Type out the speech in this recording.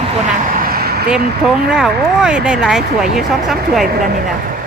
พู้นนะ เต็มทงแล้ว โอ้ย ได้หลายถ้วยอยู่ สองสามถ้วยพู้นละนี่นะ